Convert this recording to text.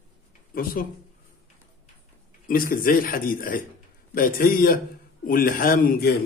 بصوا مسكت زي الحديد اهي، بقت هي واللحام جامد.